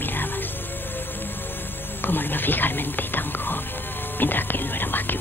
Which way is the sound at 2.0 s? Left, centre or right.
Left.